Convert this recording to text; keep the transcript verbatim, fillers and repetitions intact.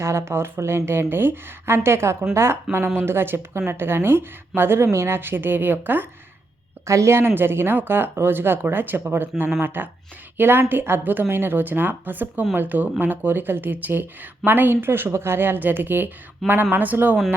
చాలా పవర్ఫుల్ ఏంటి అండి. అంతేకాకుండా మనం ముందుగా చెప్పుకున్నట్టుగానే మధుర మీనాక్షి దేవి యొక్క కళ్యాణం జరిగిన ఒక రోజుగా కూడా చెప్పబడుతుందన్నమాట. ఇలాంటి అద్భుతమైన రోజున పసుపు కొమ్మలతో మన కోరికలు తీర్చే, మన ఇంట్లో శుభకార్యాలు జరిగే, మన మనసులో ఉన్న.